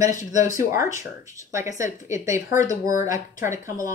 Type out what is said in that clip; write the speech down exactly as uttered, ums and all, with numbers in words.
Minister to those who are churched. Like I said, if they've heard the word, I try to come along.